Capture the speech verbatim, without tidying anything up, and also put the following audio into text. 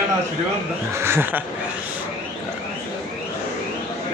Şuraya.